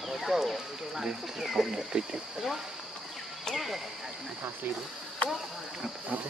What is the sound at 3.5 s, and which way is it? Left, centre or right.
Speech, centre.